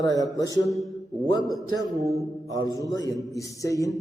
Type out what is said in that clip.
Yaklaşın. Vebtegu, arzulayın, isteyin.